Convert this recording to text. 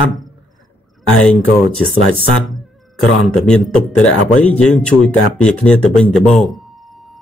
ឯងក៏ជាស្ដេចសត្វ គ្រាន់តែមានទុក្ខទរៈអ្វី យើងជួយការពារគ្នាទៅវិញទៅមក។